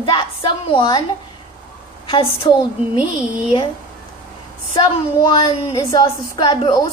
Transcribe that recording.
That someone has told me. Someone is our subscriber also.